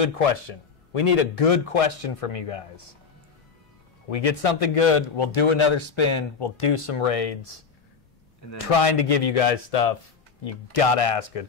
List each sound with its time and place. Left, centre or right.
0.0 s a man's voice: left
4.1 s a man's voice: left
8.7 s a man's voice: left